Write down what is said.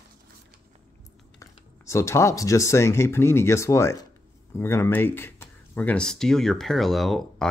So Topps just saying, hey, Panini, guess what? We're going to steal your parallel.